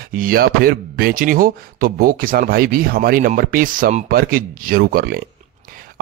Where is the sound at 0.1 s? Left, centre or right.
Right.